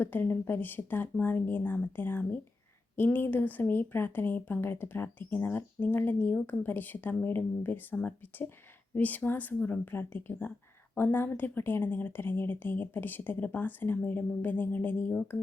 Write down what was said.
പുത്രനും പരിശുദ്ധാത്മാവിന്റെ നാമത്തിൽ ആമീൻ. ഇന്നേ ദിവസം ഈ പ്രാർത്ഥനയിൽ പങ്കെടുത്ത് പ്രാർത്ഥിക്കുന്നവർ നിങ്ങളുടെ നിയോഗം പരിശുദ്ധ അമ്മയുടെ മുമ്പിൽ സമർപ്പിച്ച് വിശ്വാസപൂർവ്വം പ്രാർത്ഥിക്കുക. ഒന്നാമത്തെ ഫോട്ടോയാണ് നിങ്ങൾ തിരഞ്ഞെടുത്തെങ്കിൽ പരിശുദ്ധ കൃപാസന അമ്മയുടെ മുമ്പിൽ നിങ്ങളുടെ നിയോഗം.